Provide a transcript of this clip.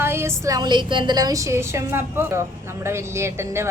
Hi, അസ്സലാമു അലൈക്കും. എന്തെല്ലാം വിശേഷം? അപ്പോൾ നമ്മുടെ വലിയേട്ടന്റെ